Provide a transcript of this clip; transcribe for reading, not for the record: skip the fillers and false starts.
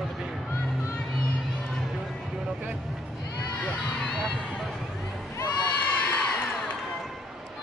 The beam. You doing okay? Yeah. After commercial.